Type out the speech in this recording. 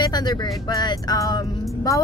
Thunderbird, but bawal.